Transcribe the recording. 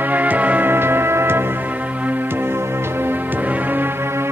(no speech)